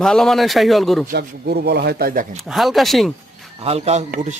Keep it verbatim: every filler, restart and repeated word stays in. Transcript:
ভালো মানের শাহিওয়াল গরু। যা গরু বলা হয় তাই দেখেন। হালকা শিং। হালকা গুটি।